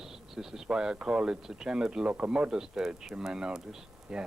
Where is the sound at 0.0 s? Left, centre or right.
Centre.